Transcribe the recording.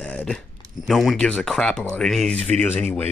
No one gives a crap about any of these videos anyway.